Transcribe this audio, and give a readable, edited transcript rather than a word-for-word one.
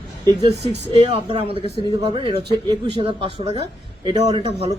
Pixel 6a আপনারা আমাদের কাছে নিতে পারবেন, এটা হচ্ছে 21,500 টাকা। এটাও অনেকটা ভালো।